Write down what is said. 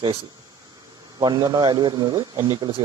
C. One എന്ന് പറഞ്ഞ value വരുന്നത് എൻ ഈക്വൽ.